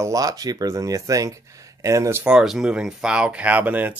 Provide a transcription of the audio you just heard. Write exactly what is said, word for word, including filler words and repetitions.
A lot cheaper than you think. And as far as moving file cabinets